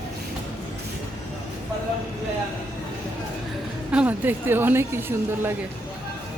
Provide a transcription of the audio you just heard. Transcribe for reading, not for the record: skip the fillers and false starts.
আমার দেখতে অনেকই সুন্দর লাগে।